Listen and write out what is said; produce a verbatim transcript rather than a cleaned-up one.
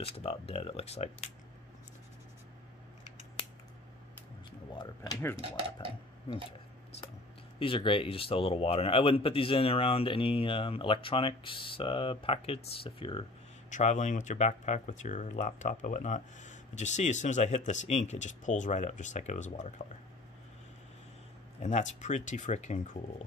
Just about dead, it looks like. Where's my water pen? Here's my water pen. Okay, so these are great. You just throw a little water in. I wouldn't put these in around any um, electronics uh, packets if you're traveling with your backpack, with your laptop or whatnot. But you see, as soon as I hit this ink, it just pulls right up just like it was watercolor. And that's pretty freaking cool.